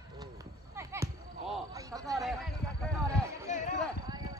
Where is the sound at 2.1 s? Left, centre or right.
Centre.